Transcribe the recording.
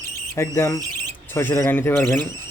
একদম 600 টাকা নিতে পারবেন।